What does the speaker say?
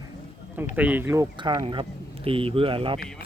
ต้องตีอีกลูกข้างครับ ตีเพื่อรับ